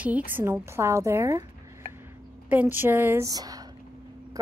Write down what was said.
Antiques, an old plow there. Benches.